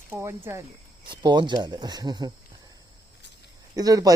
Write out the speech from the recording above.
സ്പോഞ്ചാല്. സ്പോഞ്ചാല്. ഇതിനൊരു.